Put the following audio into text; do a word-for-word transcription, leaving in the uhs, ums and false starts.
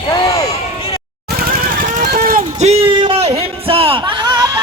జీవ హింస.